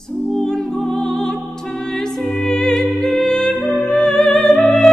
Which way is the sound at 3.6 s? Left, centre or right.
Left.